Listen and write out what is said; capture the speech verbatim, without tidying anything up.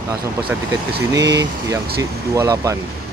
Langsung pesan tiket ke sini yang seat dua puluh delapan.